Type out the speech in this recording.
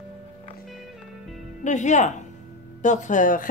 Dus ja, dat.